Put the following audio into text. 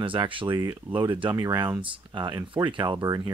Has actually loaded dummy rounds in 40 caliber in here.